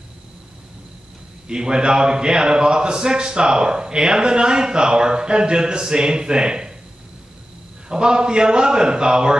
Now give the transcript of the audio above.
He went out again about the 6th hour and the 9th hour and did the same thing. About the 11th hour,